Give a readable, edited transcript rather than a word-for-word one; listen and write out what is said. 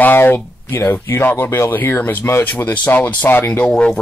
Loud, you know, you're not going to be able to hear them as much with a solid sliding door over.